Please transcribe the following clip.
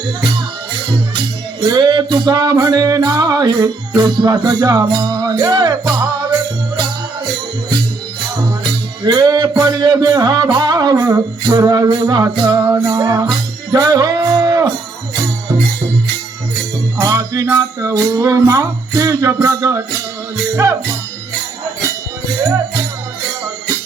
ए तुका म्हणे नाही विश्वास जामाने. हे पडिये देह भाव पुरवे वासना. जय हो आदिनाथ उमा बीज प्रगटले.